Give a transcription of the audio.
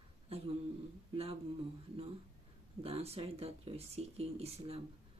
Ay yung love mo, no? The answer that you're seeking is love.